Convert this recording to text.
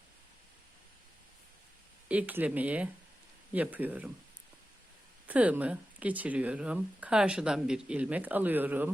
Eklemeye yapıyorum. Tığımı geçiriyorum. Karşıdan bir ilmek alıyorum.